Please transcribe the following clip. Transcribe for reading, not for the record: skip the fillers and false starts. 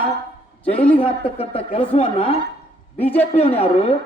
ಜೈಲಿಗೆ ಹಾಕ್ತಕ್ಕಂಥ ಕೆಲಸವನ್ನ ಬಿಜೆಪಿಯವನು ಯಾರು?